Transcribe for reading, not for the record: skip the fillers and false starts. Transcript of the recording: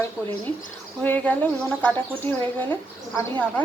করে নিই। হয়ে গেলে ওইগুলো কাটাকুটি হয়ে গেলে আমি আবার।